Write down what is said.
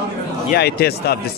Yeah, it is tough.